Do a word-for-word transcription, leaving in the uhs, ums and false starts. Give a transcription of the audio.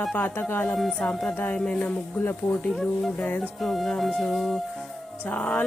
పాతకాలం సాంప్రదాయమైన ముగ్గుల పోటీలు, డ్యాన్స్ ప్రోగ్రామ్స్ చాలా.